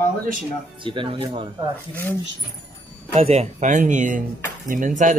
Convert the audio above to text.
那就行了。几分钟就好了。啊，几分钟就行了。大姐，反正你们在的。